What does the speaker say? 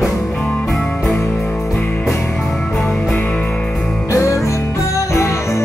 Everybody.